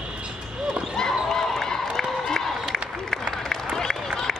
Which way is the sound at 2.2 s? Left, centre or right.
Centre.